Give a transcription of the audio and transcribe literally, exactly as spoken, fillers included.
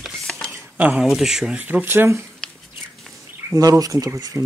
Ага, вот еще инструкция. На русском только что.